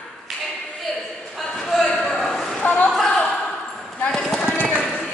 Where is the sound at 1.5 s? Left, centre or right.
Centre.